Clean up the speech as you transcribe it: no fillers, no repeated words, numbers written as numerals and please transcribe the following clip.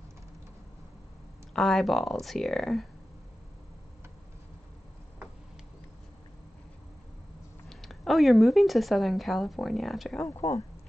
eyeballs here. Oh, you're moving to Southern California after. Oh, cool.